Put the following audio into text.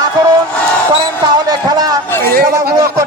করেন তাহলে খেলা উপভোগ।